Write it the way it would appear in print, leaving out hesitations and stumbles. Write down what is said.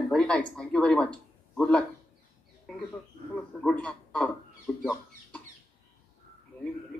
Very nice. Thank you very much. Good luck. Thank you so much, sir. Good job. Good job.